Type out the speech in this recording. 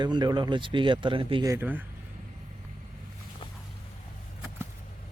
ఎవడో ఒకరు వచ్చి పీకేస్తారని పీకేయటమే.